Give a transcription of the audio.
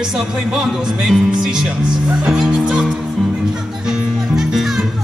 Sell plain bongos made from seashells. And the doctors will recount their exploits as time.